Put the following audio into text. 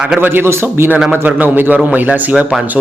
આગળ વધીએ દોસ્તો, બિન અનામત વર્ગના ઉમેદવારો મહિલા સિવાય 500.